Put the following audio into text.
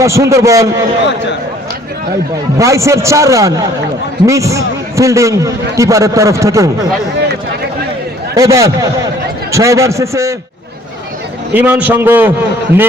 সুন্দর বল, 22-এর 4 run, miss fielding কিপারের তরফ থেকে। ওভার 6 ওভার শেষে ইমান সংঘ।